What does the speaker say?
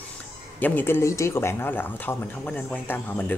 Giống như cái lý trí của bạn nói là thôi mình không có nên quan tâm họ, mình đừng.